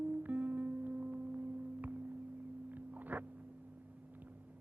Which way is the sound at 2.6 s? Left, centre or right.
Right.